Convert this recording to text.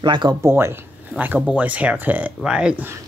Like a boy's haircut, right?